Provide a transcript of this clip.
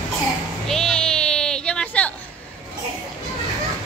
Yeay, jom masuk.